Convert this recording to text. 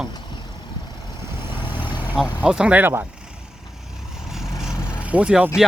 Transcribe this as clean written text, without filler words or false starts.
เอาทางใดละบาด โอ้ สิเอาเบี่ยง